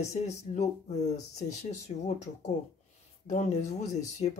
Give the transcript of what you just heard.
Laissez l'eau sécher sur votre corps. Donc ne vous essuyez pas.